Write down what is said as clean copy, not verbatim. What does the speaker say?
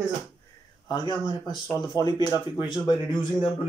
आ गया हमारे पास। Solve the following pair of equations by reducing them to.